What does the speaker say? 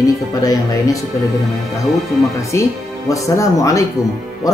Ini kepada yang lainnya supaya lebih ramai yang tahu. Terima kasih. Wassalamualaikum.